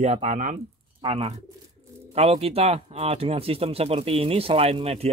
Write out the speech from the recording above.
Tanam tanah. Kalau kita dengan sistem seperti ini, selain media